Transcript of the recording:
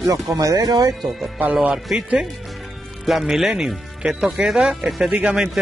Los comederos estos, para los alpistes, las Millennium, que esto queda estéticamente